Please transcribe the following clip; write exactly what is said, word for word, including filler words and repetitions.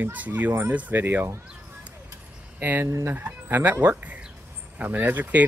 To you on this video, and I'm at work. I'm an educator.